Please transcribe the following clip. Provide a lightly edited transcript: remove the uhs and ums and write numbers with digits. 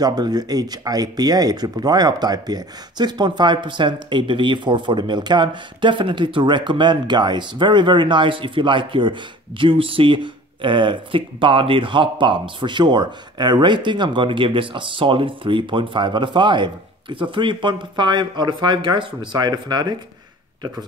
WHIPA, triple dry hopped IPA. 6.5% ABV, 440 ml can. Definitely to recommend, guys. Very, very nice if you like your juicy, thick-bodied hop bombs, for sure. Rating, I'm going to give this a solid 3.5 out of 5. It's a 3.5 out of 5, guys, from the Cider Fanatic. That was